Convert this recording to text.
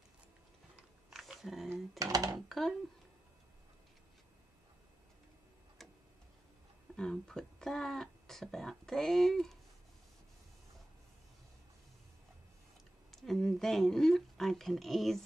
So there you go. I'll put that about there. And then I can easily